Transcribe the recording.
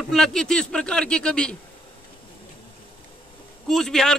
कल्पना की थी इस प्रकार की कभी? कूच बिहार।